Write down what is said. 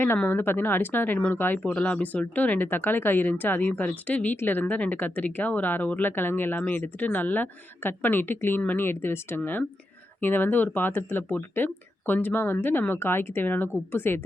நம்ம வந்து பார்த்திங்கன்னா அடிஷ்னலாக 2-3 காய் போடலாம் அப்படின்னு சொல்லிட்டு 2 தக்காளி காய் இருந்துச்சு, அதையும் பறிச்சுட்டு வீட்டில் இருந்த 2 கத்திரிக்காய், ஒரு அரை உருளைக்கிழங்கு எல்லாமே எடுத்துகிட்டு நல்லா கட் பண்ணிவிட்டு க்ளீன் பண்ணி எடுத்து வச்சிட்டேங்க. இதை வந்து ஒரு பாத்திரத்தில் போட்டுட்டு கொஞ்சமாக வந்து நம்ம காய்க்கு தேவையான அளவுக்கு உப்பு சேர்த்து.